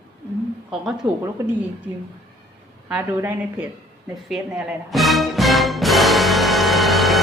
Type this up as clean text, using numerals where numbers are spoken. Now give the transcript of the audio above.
ของก็ถูกแล้วก็ดีจริง หาดูได้ในเพจในเฟซในอะไรนะคะ